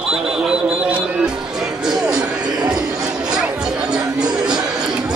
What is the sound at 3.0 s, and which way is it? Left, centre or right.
Music, centre.